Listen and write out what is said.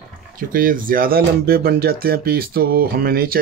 क्योंकि ये ज़्यादा लंबे बन जाते हैं पीस, तो वो हमें नहीं चाहिए।